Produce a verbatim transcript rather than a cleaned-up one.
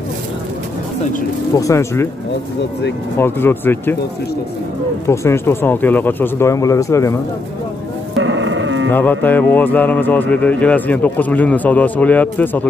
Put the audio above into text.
to'qson uchlik olti yuz o'ttiz ikki olti yuz o'ttiz ikki to'qson uch to'qson olti to'qson uch to'qson olti aloqa chiqsa doim bo'laverasizlar deyman. Navbatdagi bo'g'ozlarimiz hozir bu yerda ikkalasiga to'qqiz milliondan savdosi bo'lyapti.